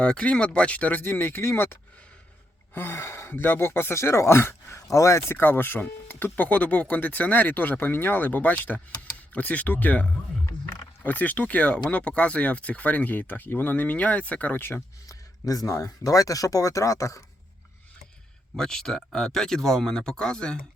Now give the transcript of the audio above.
Клімат, бачите, роздільний клімат для обох пасажирів, але цікаво, що тут, походу, був кондиціонер і теж поміняли, бо бачите, оці штуки воно показує в цих фаренгейтах. І воно не міняється, коротше, не знаю. Давайте, що по витратах. Бачите, 5,2 у мене показує.